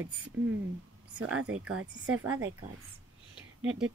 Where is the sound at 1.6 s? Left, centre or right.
Right.